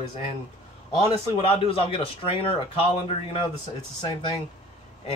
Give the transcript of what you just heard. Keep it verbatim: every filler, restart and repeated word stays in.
And honestly, what I do is I'll get a strainer, a colander, you know, it's the same thing.